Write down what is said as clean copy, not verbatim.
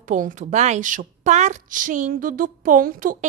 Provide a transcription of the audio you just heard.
Ponto baixo partindo do ponto.